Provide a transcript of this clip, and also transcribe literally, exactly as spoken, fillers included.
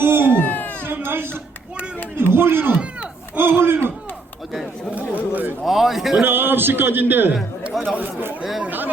오, 쌤 nice. 홀인원, 홀인원. 어, 홀인원. 아, 예. 오늘 아홉 시까지인데. 아, 나오셨어요. 예.